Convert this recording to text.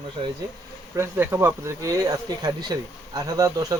শাড়ি যে ফ্রেন্ডস দেখাবো আপনাদেরকে আজকে খাদি শাড়ি 8000 10,000।